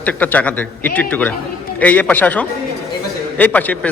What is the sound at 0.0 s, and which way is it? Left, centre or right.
Speech, centre.